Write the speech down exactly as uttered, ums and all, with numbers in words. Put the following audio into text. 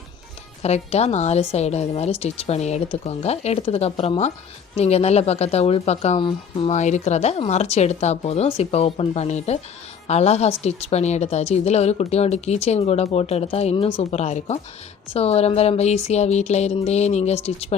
கரெக்டாக நாலு சைடும் இது மாதிரி ஸ்டிச் பண்ணி எடுத்துக்கோங்க. எடுத்ததுக்கப்புறமா நீங்கள் நல்ல பக்கத்தை உள் பக்கம் இருக்கிறத மறைச்சி எடுத்தால் போதும். சிப்பை ஓப்பன் பண்ணிவிட்டு அழகாக ஸ்டிச் பண்ணி எடுத்தாச்சு. இதில் ஒரு குட்டியோண்டு கீ செயின் கூட போட்டு எடுத்தால் இன்னும் சூப்பராக இருக்கும். ஸோ ரொம்ப ரொம்ப ஈஸியாக வீட்டில் இருந்தே நீங்கள் ஸ்டிச் பண்ணி.